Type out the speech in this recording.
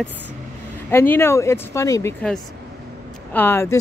And you know, it's funny because this